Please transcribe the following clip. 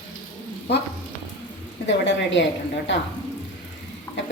അപ്പോൾ ഇതിവിടെ റെഡി ആയിട്ടുണ്ട് കേട്ടോ.